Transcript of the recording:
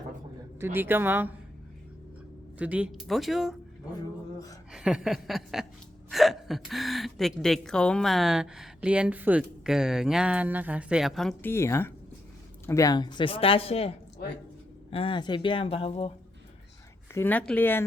Tu dis comment? Tu dis bonjour. Bonjour. เด็กๆเขามาเรียนฝึกงานนะคะ C'est apprenti เหรอ Bien, c'est stage. Ouais. อ่า c'est bien, bravo. คือนักเรียน